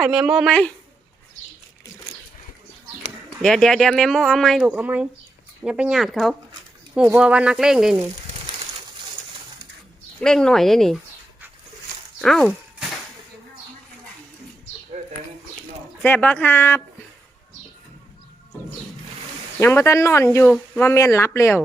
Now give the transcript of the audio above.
ให้แม่โมไหม เดี๋ยว เดี๋ยว เดี๋ยว แม่โมเอาไหมลูก เอาไหม อย่าไปหยาดเขา ฮู้บ่ว่านักเลงเด้นี่ เลงหน่อยเด้นี่ เอ้า แซ่บบ่ครับ ยังบ่ทันนอนอยู่ ว่าแม่นหลับแล้ว